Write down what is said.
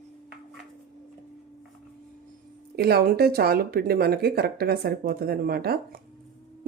ఇలా ఉంటే చాలు, పిండి మనకి కరెక్ట్గా సరిపోతుంది అనమాట.